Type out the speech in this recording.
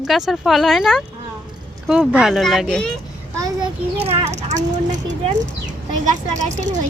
গাছের ফল হয় না, খুব ভালো লাগে। ওই যে কি যেন আঙ্গুর না কি যেন ওই গাছ লাগাইছিল।